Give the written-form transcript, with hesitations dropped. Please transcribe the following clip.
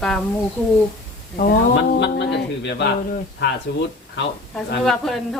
หมู่คู่ โอ้ มันก็ถือแบบว่า โดย ถ้าสมมุติเฮา ถ้าสมมุติว่าเพิ่นโ